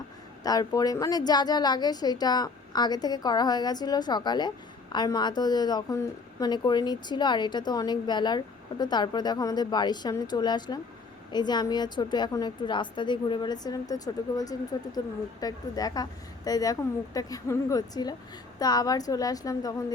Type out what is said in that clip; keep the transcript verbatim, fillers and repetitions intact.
তারপরে মানে যা যা লাগে সেইটা আগে থেকে করা হয়ে গেছিলো সকালে। আর মা তো তখন মানে করে নিচ্ছিলো। আর এটা তো অনেক বেলার ফটো। তারপর দেখো আমাদের বাড়ির সামনে চলে আসলাম। এই যে আমি আর ছোটো এখন একটু রাস্তা দিয়ে ঘুরে বেড়াচ্ছিলাম, তো ছোটোকে বলছিলাম, ছোটো তোর মুখটা একটু দেখা। তাই দেখো মুখটা কেমন করছিল। তো আবার চলে আসলাম তখন।